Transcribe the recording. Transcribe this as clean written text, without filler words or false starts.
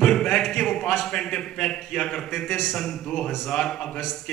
फिर बैठ के वो 5 पेंटें पैक किया करते थे सन 2000 अगस्त के।